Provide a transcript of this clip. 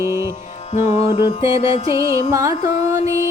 నోరు తెరచి మాతో.